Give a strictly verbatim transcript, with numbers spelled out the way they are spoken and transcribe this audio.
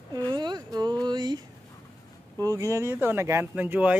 Uy, uy. Pugi niya dito, naghanap ng jowa.